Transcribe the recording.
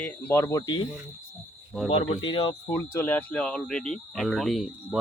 বরবটি, বরবটিরও ফুল চলে আসলে অলরেডি। অলরেডি।